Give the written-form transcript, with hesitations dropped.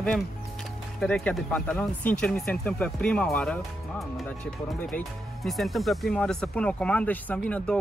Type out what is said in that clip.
Avem perechea de pantaloni. Sincer, mi se întâmplă prima oară, mamă, dar ce porumbei pe aici, mi se întâmplă prima oară să pun o comandă și să-mi vină două.